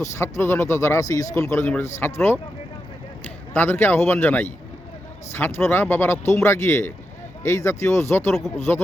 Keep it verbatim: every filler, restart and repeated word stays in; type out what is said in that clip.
ছাত্র জনতা যারা আছে, স্কুল কলেজ ইউনিভার্সিটির ছাত্র, তাদেরকে আহ্বান জানাই, ছাত্ররা বাবারা তোমরা গিয়ে এই জাতীয় যত রকম যত।